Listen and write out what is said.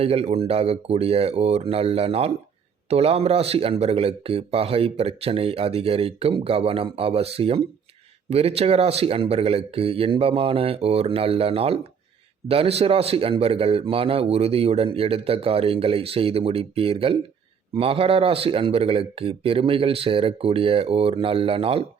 உண்டாகக்கூடிய ஓர் நல்ல நாள். துலாம் ராசி அன்பர்களுக்கு பகை பிரச்சனை அதிகரிக்கும், கவனம் அவசியம். விருச்சக ராசி அன்பர்களுக்கு இன்பமான ஓர் நல்ல நாள். தனுசு ராசி அன்பர்கள் மன உறுதியுடன் எடுத்த காரியங்களை செய்து முடிப்பீர்கள். மகர ராசி அன்பர்களுக்கு பெருமைகள் சேரக்கூடிய ஓர் நல்ல நாள்.